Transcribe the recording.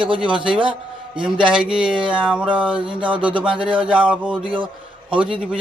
କହୁଛି ଭସେଇବା। ଏମିତିଆ ହେଇକି ଆମର ଯେମିତି ଦୋଦ ପାଞ୍ଚରେ ଯାହା ଅଳ୍ପ ଟିକେ ହେଉଛି 2 ପଇସା।